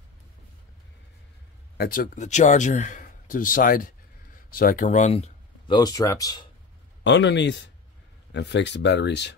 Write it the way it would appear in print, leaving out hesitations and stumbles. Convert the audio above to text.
I took the charger to the side so I can run those straps underneath and fix the batteries.